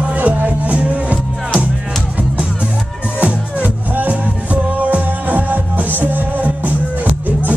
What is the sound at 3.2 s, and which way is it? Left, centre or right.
Music, right.